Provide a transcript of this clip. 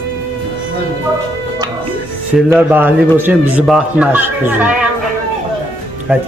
Senlar baxtli bo'lsang, bizni baxtimiz qizim.